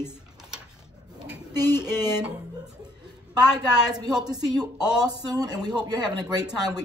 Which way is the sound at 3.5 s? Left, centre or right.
Centre.